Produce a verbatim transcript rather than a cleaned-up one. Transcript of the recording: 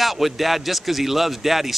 out with Dad just 'cause he loves Daddy.